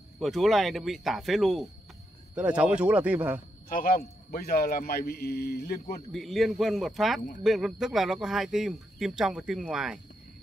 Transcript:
Của chú này bị tả phế lù. Tức là cháu với chú là tim hả? Không không, bây giờ là mày bị liên quân. Bị liên quân một phát, tức là nó có hai tim, tim trong và tim ngoài.